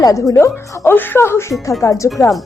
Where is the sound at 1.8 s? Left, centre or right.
Left.